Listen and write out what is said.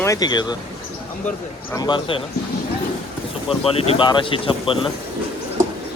माहिती का याचं? अंबरचं आहे ना? Super quality 1256.